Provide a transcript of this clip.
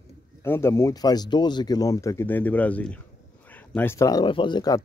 Anda muito, faz 12 quilômetros aqui dentro de Brasília. Na estrada vai fazer 14.